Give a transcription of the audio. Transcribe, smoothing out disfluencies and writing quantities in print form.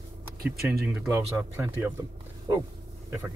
Keep changing the gloves, I have plenty of them. Oh, if I can.